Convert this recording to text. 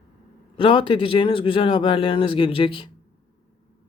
Rahat edeceğiniz güzel haberleriniz gelecek.